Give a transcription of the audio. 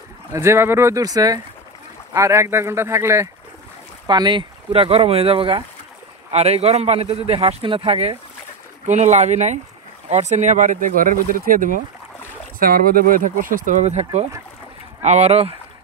যেভাবে রোদ উঠছে, আর 1-1.5 ঘন্টা থাকলে পানি পুরা গরম হয়ে যাবো গা। আর এই গরম পানিতে যদি হাঁস কিনা থাকে কোনো লাভই নাই। অর্সে নিয়ে বাড়িতে ঘরের ভিতরে থুয়ে দেবো, সে আমার মধ্যে বয়ে থাকবো, সুস্থভাবে থাকবো। আবারও।